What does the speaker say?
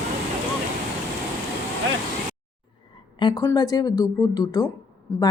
এখন বাজে দুপুর 2টো।